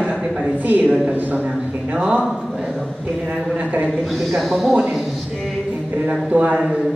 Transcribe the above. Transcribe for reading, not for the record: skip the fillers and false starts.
Bastante parecido el personaje, ¿no? Bueno. Tienen algunas características comunes entre el actual.